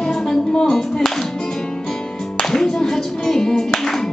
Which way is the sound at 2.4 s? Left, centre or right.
Centre.